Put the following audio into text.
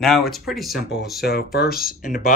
Now it's pretty simple. So first, in the